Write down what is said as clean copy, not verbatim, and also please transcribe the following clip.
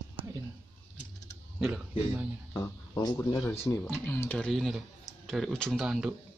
Ini loh Iya. limanya. Oh, ukurnya dari sini, Pak. Dari ini loh, dari ujung tanduk.